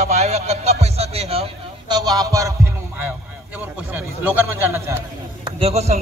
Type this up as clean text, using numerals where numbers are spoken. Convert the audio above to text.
आप आए हो या कतका पैसा दे हो तब वहाँ पर फिल्म आए हो? ये मोर क्वेश्चन है, लोगन मन जानना चाहते हैं। देखो।